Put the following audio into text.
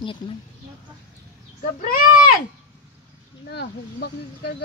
Ngit man. Gabriel! Na, hugbak ni ka.